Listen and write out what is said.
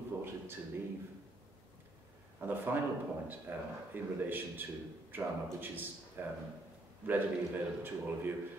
Voted to leave. And the final point in relation to drama, which is readily available to all of you.